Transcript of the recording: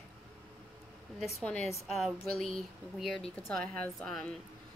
This one is really weird. You can tell it has